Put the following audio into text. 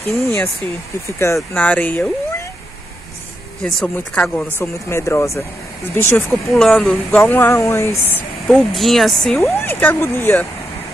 Pequenininha assim, que fica na areia. Ui! Gente, sou muito cagona, sou muito medrosa. Os bichinhos ficam pulando, igual umas pulguinhas assim. Ui, que agonia!